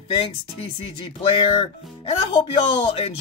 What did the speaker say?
Thanks, TCGplayer. And I hope y'all enjoy.